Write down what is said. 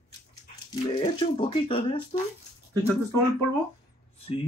Le echo un poquito de esto. ¿Te echaste todo el polvo? Sí.